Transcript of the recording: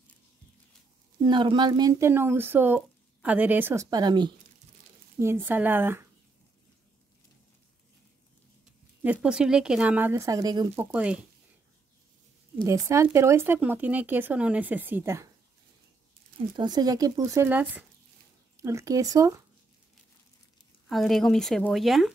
Normalmente no uso aderezos para mi ensalada. Es posible que nada más les agregue un poco de sal, pero esta como tiene queso no necesita. Entonces ya que puse el queso, agrego mi cebolla.